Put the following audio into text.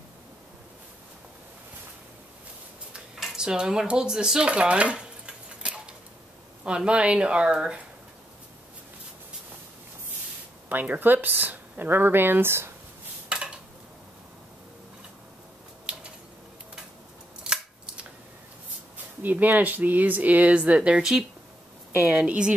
So, and what holds the silk on mine are binder clips and rubber bands. The advantage to these is that they're cheap and easy.